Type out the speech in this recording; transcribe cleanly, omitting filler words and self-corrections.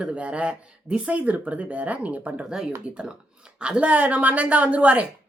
வேற, திசை திருப்புறது வேற. நீங்க பண்றது அயோக்கியத்தனம். அதுல நம்ம அண்ணன் தான் வந்துருவாரே.